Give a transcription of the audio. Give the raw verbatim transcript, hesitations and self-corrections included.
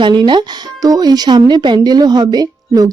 জানি না। তো এই সামনে প্যান্ডেলও হবে, লোক।